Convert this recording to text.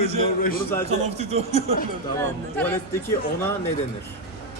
Bunu sadece Call of Duty. Tamam. Tuvaletteki ona ne denir?